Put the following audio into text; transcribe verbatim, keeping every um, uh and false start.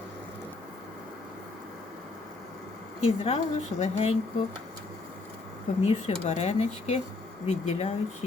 І зразу ж легенько помішую варенички, відділяючи.